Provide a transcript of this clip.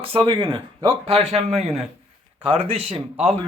Salı günü, yok perşembe günü. Kardeşim al.